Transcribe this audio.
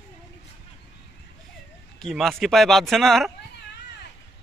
কি মাছ কি পায়ে বাঁধছে না আর?